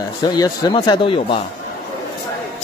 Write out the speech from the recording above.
什么菜都有吧？